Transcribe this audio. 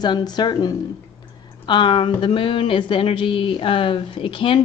Uncertain. The moon is the energy of, it can